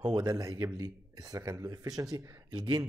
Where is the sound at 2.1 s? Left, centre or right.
Right.